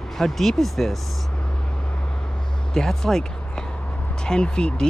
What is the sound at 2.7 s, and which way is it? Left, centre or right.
Speech, centre.